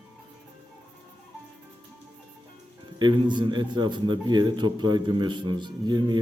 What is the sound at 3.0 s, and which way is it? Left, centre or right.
A man's voice, centre.